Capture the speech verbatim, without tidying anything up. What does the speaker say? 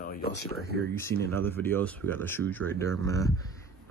Y'all see right here, you seen it in other videos. We got the shoes right there, man.